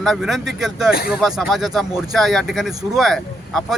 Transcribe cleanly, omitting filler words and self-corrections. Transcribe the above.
विनंती केलं की बाबा समाजाचा मोर्चा या ठिकाणी सुरू आहे, आपण.